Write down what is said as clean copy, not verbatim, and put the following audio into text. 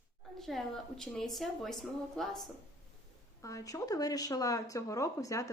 Анжела, учениця 8 класу. А чому ти вирішила цього року взяти